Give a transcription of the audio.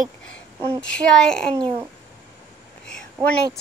When you shut and you want it.